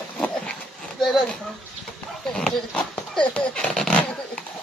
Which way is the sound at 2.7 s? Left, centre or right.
Centre.